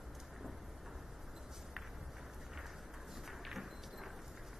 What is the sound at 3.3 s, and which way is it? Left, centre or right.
Clip-clop, centre.